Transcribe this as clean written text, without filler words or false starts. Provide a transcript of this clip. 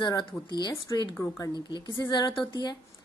जरूरत होती है स्ट्रेट ग्रो करने के लिए। किसे जरूरत होती है?